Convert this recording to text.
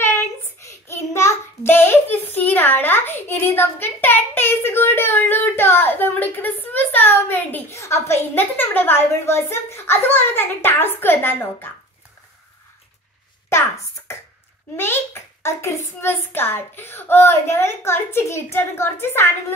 Friends, ഇന്ന് day 15 ആണ്. ഇനി നമുക്ക് 10 ഡേയ്സ് കൂടെ ഉള്ളൂ കേട്ടോ നമ്മുടെ ക്രിസ്മസ് ആവാൻ വേണ്ടി. അപ്പൊ ഇന്നത്തെ നമ്മുടെ ബൈബിൾ വേഴ്സും അതുപോലെ തന്നെ ടാസ്കും എന്താ നോക്കാം. Task: make a Christmas card. ഓ, ഞങ്ങൾ കുറച്ച് ഗ്ലിറ്ററും കുറച്ച് സാധനങ്ങളും.